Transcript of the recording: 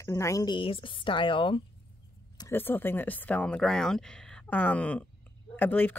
90s style. This little thing that just fell on the ground. I believe